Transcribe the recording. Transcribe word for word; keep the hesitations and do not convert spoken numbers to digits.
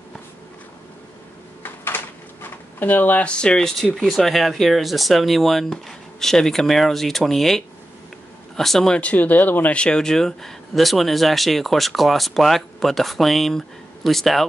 And then the last Series two piece I have here is a seventy-one Chevy Camaro Z twenty-eight. Uh, similar to the other one I showed you, this one is actually, of course, gloss black, but the flame, at least the